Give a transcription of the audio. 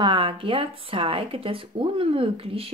Magier zeigt das Unmögliche.